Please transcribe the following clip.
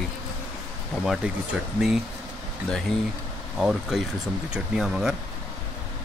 टमाटर की चटनी, दही और कई किस्म की चटनियाँ मगर।